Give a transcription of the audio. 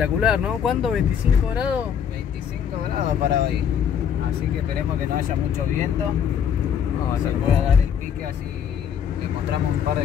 Espectacular, ¿no? ¿Cuánto? ¿25 grados? 25 grados para hoy. Así que esperemos que no haya mucho viento. No, se pueda dar el pique, así le mostramos un par de